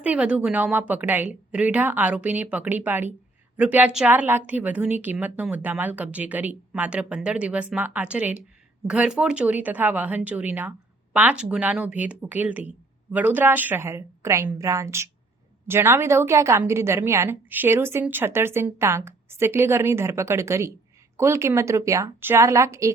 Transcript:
થી વધુ ગુનાઓમાં પકડાયેલ રીઢા આરોપીને પકડી પાડી રૂપિયા 4 લાખથી વધુની કિંમતનો મુદ્દામાલ કબજે કરી માત્ર 15 દિવસમાં આચરેલ ઘરફોડ ચોરી તથા વાહન ચોરીના પાંચ ગુનાનો ભેદ ઉકેલતી વડોદરા શહેર ક્રાઇમ બ્રાન્ચ. જણાવી દઉં કે આ કામગીરી દરમિયાન શેરુસિંહ છતરસિંહ ટાંક સિકલીગરની ધરપકડ કરી કુલ કિંમત રૂપિયા 4 લાખ 1.